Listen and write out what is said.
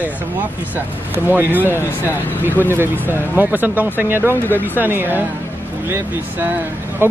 Semua bisa. Semua bisa. Bihun bisa. Bihun juga bisa. Mau pesen tongsengnya doang juga bisa nih ya. Gulai bisa. Oh,